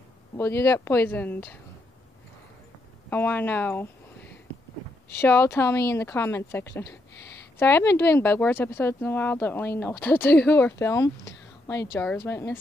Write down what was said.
Will you get poisoned? I want to know. Y'all tell me in the comment section. Sorry, I've been doing Bug Wars episodes in a while. Don't really know what to do or film. My jars went missing.